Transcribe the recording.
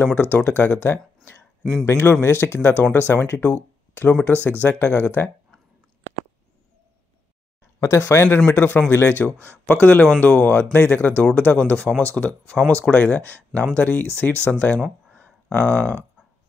Kilometre ತೋಟಕ್ಕಾಗುತ್ತೆ. ನೀನು ಬೆಂಗಳೂರು ಮೆಜೆಸ್ಟಿಕ್ಕಿಂದ ತೊಗೊಂಡ್ರೆ 72 kilometres ಎಕ್ಸಾಕ್ಟಾಗಿ ಆಗುತ್ತೆ. ಮತ್ತು 500 metre from village. ಪಕ್ಕದಲ್ಲೇ ಒಂದು 15 ಎಕರೆ ದೊಡ್ಡದಾಗಿ ಒಂದು ಫಾರ್ಮ್ ಹೌಸ್ ಕೂಡ ಇದೆ. ನಾಮಧಾರಿ ಸೀಡ್ಸ್ ಅಂತ ಏನೋ.